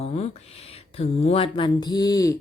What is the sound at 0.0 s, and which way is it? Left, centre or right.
A woman's voice, left.